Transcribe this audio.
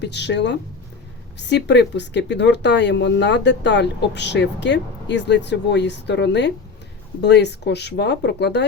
Підшила. Всі припуски підгортаємо на деталь обшивки і з лицьової сторони близько шва прокладаємо.